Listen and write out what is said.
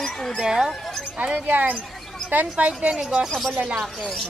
Poodle. Ano yan? 10.5 din, negotiable lalaki.